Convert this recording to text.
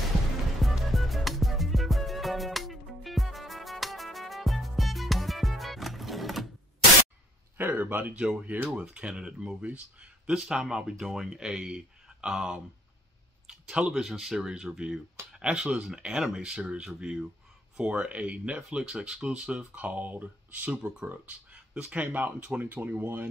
Hey everybody, Joe here with Candidate Movies. This time I'll be doing a television series review. Actually, it's an anime series review for a Netflix exclusive called Super Crooks. This came out in 2021.